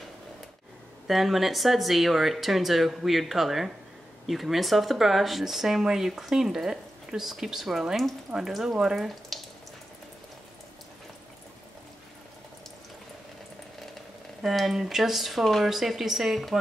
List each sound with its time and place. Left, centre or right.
1.0 s speech: centre
14.4 s speech: centre